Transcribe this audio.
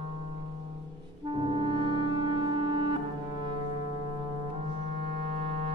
(no speech)